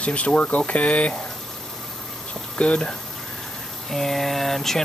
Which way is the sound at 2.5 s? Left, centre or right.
Left.